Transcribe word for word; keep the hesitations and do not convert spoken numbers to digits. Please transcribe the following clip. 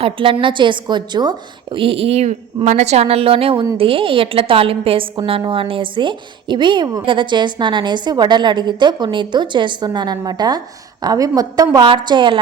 అట్లన్నా చేసుకోవచ్చు. ఈ ఈ మన ఛానల్లోనే ఉంది ఎట్లా తాలింపు వేసుకున్నాను అనేసి. ఇవి కదా చేస్తున్నాను అనేసి వడలు అడిగితే పునీత్ చేస్తున్నాను అనమాట. అవి మొత్తం వార్చేయాలి.